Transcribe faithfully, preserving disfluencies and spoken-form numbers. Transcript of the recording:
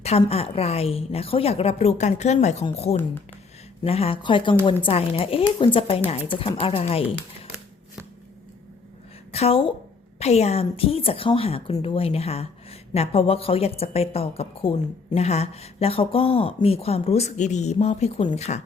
ทำอะไรนะเขาอยากรับรู้การเคลื่อนไหวของคุณ นะคะ คอยกังวลใจนะ เอ๊ะ คุณจะไปไหนจะทำอะไร เขาพยายามที่จะเข้าหาคุณด้วยนะคะนะเพราะว่าเขาอยากจะไปต่อกับคุณนะคะ แล้วเขาก็มีความรู้สึกดีๆมอบให้คุณค่ะ